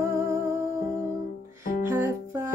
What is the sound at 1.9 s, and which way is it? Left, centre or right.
Music, centre.